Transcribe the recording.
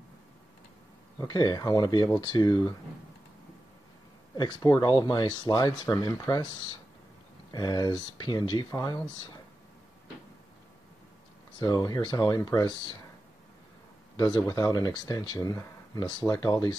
Okay, I want to be able to export all of my slides from Impress as PNG files. So here's how Impress does it without an extension. I'm going to select all these